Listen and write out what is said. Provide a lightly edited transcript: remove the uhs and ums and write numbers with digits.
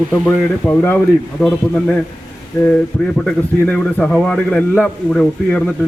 കുട്ടമ്പുഴയുടെ പൗരാവലിയും അതോടൊപ്പം തന്നെ പ്രിയപ്പെട്ട ക്രിസ്റ്റീനയുടെ സഹപാഠികളെല്ലാം ഇവിടെ ഒത്തുചേർന്നിട്ടുണ്ട്.